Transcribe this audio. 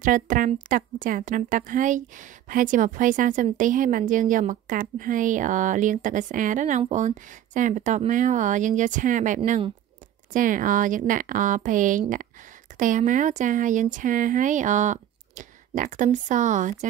ត្រូវត្រាំទឹកចាត្រាំទឹកហើយប្រហែលជា20 30នាទីហើយបានយើងយកមកកាត់ហើយលាងទឹកឲ្យស្អាតណាបងប្អូនចាបន្ទាប់មកយើងយកឆាបែបហ្នឹងចាយើងដាក់ប្រេងដាក់ខ្ទះមកចាហើយយើងឆាហើយដាក់ខ្ទឹមសចា។